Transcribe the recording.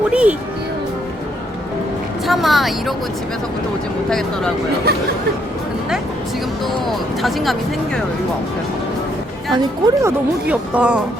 꼬리. 차마 이러고 집에서부터 오지 못하겠더라고요. 근데 지금 또 자신감이 생겨요, 이거 앞에서. 아니, 꼬리가 너무 귀엽다.